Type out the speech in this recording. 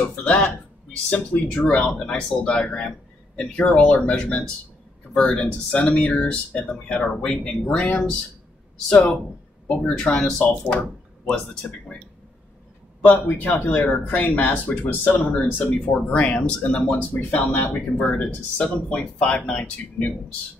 So for that, we simply drew out a nice little diagram, and here are all our measurements converted into centimeters, and then we had our weight in grams. So what we were trying to solve for was the tipping weight. But we calculated our crane mass, which was 774 grams, and then once we found that, we converted it to 7.592 newtons.